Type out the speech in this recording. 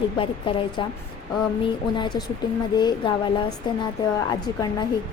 बारीक करायच्या. मी उन्हाळ्याच्या सुट्टींमध्ये गावाला असते ना, तेव्हा आजीकडनं हे.